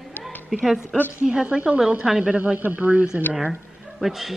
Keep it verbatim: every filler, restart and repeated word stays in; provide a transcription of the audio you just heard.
Because, oops, he has like a little tiny bit of like a bruise in there, which